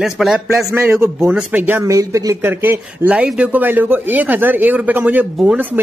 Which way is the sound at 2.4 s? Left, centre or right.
Right.